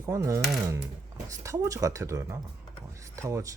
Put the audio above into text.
이거는 스타워즈 같아 도연아. 스타워즈.